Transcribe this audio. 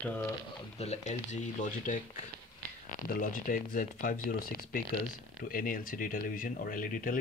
The LG Logitec, the Logitec Z506 speakers to any LCD television or LED television.